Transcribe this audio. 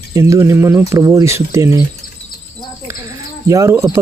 ಎಂದು ನಿಮ್ಮನ್ನು ಪ್ರಬೋಧಿಸುತ್ತೇನೆ. ಯಾರು.